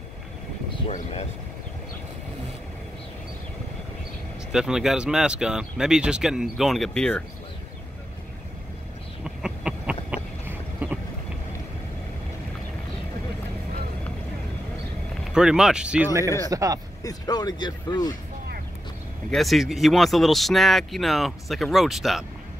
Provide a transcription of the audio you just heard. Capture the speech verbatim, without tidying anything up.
He's wearing a mask. He's definitely got his mask on. Maybe he's just getting going to get beer. Pretty much. See, he's making Oh, yeah. a stop. He's going to get food. I guess he's, he wants a little snack, you know, it's like a road stop.